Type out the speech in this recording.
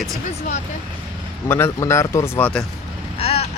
Тебе звати? Мене Артур звати. А,